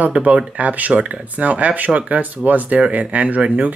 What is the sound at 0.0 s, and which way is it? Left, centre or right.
Speech, right.